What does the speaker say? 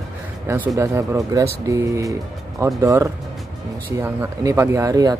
Yang sudah saya progres di outdoor. Ini siang, ini pagi hari ya.